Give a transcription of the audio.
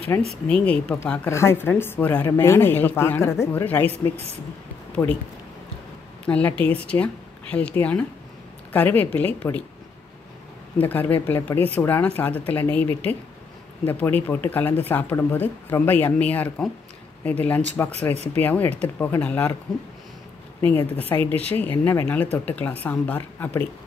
Friends, நீங்கள் இப்போ பார்க்குறது ஹாய் ஃப்ரெண்ட்ஸ், ஒரு அருமையான ஹெல்த்தியான ஒரு ரைஸ் மிக்ஸ் பொடி, நல்லா டேஸ்டியாக ஹெல்த்தியான கருவேப்பிலை பொடி. இந்த கருவேப்பிலை பொடியை சூடான சாதத்தில் நெய் விட்டு இந்த பொடி போட்டு கலந்து சாப்பிடும்போது ரொம்ப யம்மியாக இருக்கும். இது லஞ்ச் பாக்ஸ் ரெசிபியாகவும் எடுத்துகிட்டு போக நல்லாயிருக்கும். நீங்கள் இதுக்கு சைட் டிஷ்ஷு என்ன வேணாலும் தொட்டுக்கலாம், சாம்பார் அப்படி.